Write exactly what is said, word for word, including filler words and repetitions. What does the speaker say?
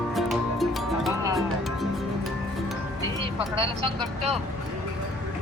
ते पकडायला सांग घट्ट.